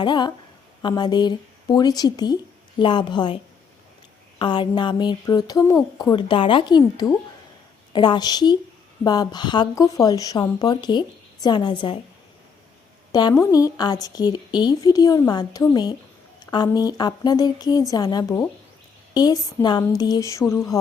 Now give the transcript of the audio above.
দ্বারা আমাদের পরিচিতি লাভ হয়, আর নামের প্রথম অক্ষর দ্বারা কিন্তু রাশি বা ভাগ্যফল সম্পর্কে জানা যায়। তেমনই আজকের এই ভিডিওর মাধ্যমে আমি আপনাদেরকে জানাবো এস নাম দিয়ে শুরু।